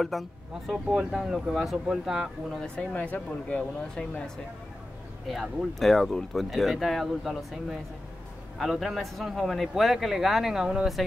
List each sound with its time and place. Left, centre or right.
0.1 s speech: centre
2.6 s speech: centre
5.3 s speech: centre